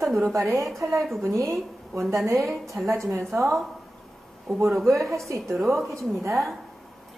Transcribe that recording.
노루발의 칼날 부분이 원단을 잘라주면서 오버록을 할 수 있도록 해줍니다.